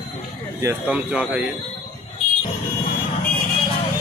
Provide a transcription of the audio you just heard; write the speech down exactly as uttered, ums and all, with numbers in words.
जयस्तंभ चौक है ये।